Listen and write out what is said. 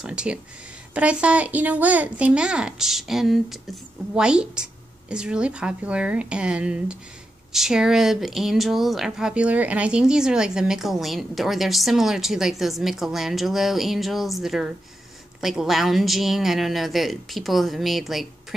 One too. But I thought, you know what? They match. And white is really popular, and cherub angels are popular. And I think these are like the Michelangelo, or they're similar to like those Michelangelo angels that are like lounging. I don't know, that people have made like